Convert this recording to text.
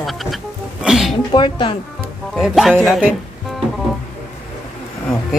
Important. Okay, basahin natin. Okay.